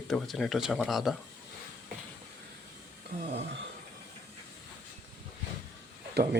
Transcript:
দেখতে পাচ্ছেন এটা হচ্ছে আমার আদা। তো আমি।